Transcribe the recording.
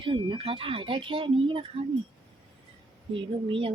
ถึงนะคะ ถ่ายได้แค่นี้นะคะ นี่ลูกนี้ยัง